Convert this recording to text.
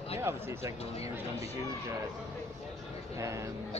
Yeah, obviously the second goal of the game is going to be huge.